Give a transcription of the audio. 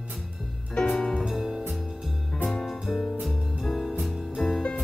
(no speech)